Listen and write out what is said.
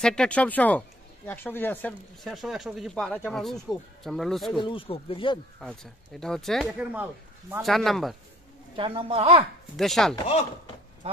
Set TET সব সহ। 100 KG, 100 100 KG পার আছে। আমরা লুজ কোপ। চামড়া লুজ। এই যে লুজ কোপ দেখছেন? আচ্ছা, এটা হচ্ছে একের মাল। 4 নাম্বার। 4 নাম্বার, হ্যাঁ। দেশাল।